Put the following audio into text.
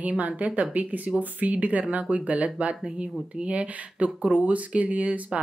मानते हैं, तब भी किसी को फीड करना कोई गलत बात नहीं होती है। तो क्रोज के लिए।